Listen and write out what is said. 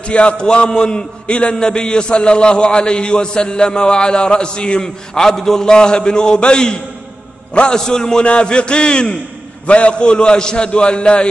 أقوام إلى النبي صلى الله عليه وسلم، وعلى رأسهم عبد الله بن أبي رأس المنافقين، فيقول: أشهد أن لا.